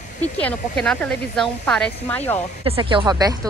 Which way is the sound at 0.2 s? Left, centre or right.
Centre.